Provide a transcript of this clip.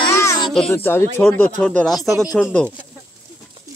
तो अभी छोड़ दो, छोड़ दो, रास्ता तो छोड़ दो।